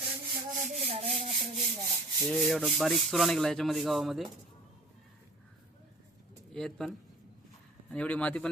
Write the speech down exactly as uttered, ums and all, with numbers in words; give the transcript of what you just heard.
हे एवढं बारीक चुरा निघाला याच्यामध्ये, गावामध्ये येत पण आणि एवढी माती पण.